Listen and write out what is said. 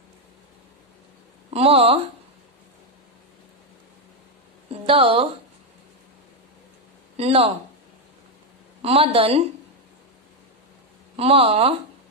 म, द, न, मदन, म.